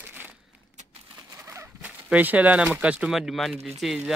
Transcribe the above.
ஸ்பெஷலாக நம்ம customer demand இருந்துச்சு.